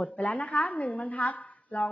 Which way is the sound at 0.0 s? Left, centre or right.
Left.